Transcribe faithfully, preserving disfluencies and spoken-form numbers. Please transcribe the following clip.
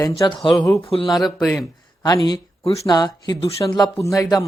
त्यांच्यात हळूहळू फुलणारं प्रेम आणि कृष्णा ही दुष्यंतला पुन्हा एकदा.